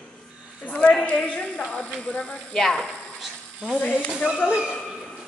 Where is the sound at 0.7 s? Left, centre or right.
Left.